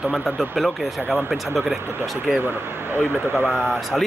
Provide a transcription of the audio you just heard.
Toman tanto el pelo que se acaban pensando que eres tonto. Así que bueno, hoy me tocaba salir.